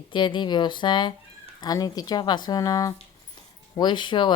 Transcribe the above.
इत्यादी व्यवसाय आणि तिच्यापासून वैश्य.